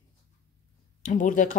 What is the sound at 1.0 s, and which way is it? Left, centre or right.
Speech, left.